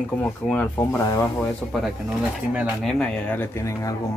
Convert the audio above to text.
Como que una alfombra debajo de eso para que no lastime a la nena, y allá le tienen algo.